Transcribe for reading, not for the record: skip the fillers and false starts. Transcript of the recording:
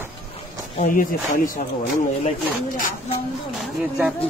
यो चाहिँ फलिसक्यो भनौँ न, यसलाई चाहिँ यो जाँच।